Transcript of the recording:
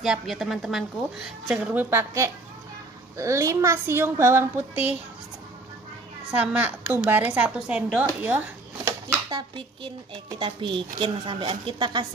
Siap ya teman-temanku. Jeng Rumi pakai 5 siung bawang putih sama tumbare 1 sendok ya. Kita bikin sampean kita kasih.